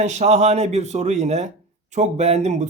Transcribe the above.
Şahane bir soru yine. Çok beğendim bu.